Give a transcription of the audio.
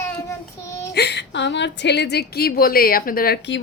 আমার ছেলে যে কি বলে আপনাদের আর কি।